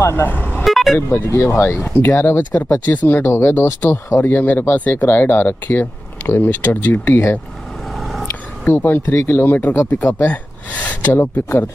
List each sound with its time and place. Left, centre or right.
0.2 s vehicle: left
0.7 s vehicle: centre
0.9 s speech: left
2.0 s speech: left
8.0 s vehicle: centre
8.3 s a sound: left
9.1 s speech: left
10.2 s a sound: left